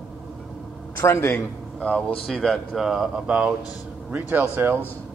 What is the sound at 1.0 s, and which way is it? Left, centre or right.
Speech, left.